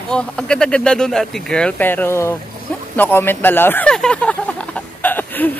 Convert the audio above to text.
Oh, ang ganda-ganda doon, ate girl, pero no comment na lang.